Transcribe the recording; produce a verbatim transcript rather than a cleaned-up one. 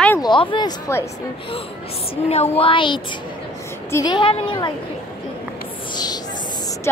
I love this place. Snow White. Do they have any like stuff?